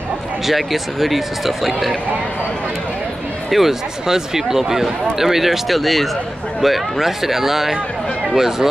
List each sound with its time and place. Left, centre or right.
0.5 s speech: centre
3.4 s speech: centre